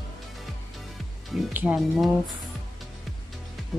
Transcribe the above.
You can move.